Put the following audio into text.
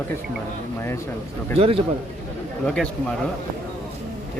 లోకేష్ కుమార్ అండి, మహేష్. జోరు చెప్పాలి. లోకేష్ కుమార్.